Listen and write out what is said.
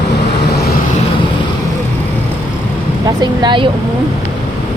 Kasing layo mo.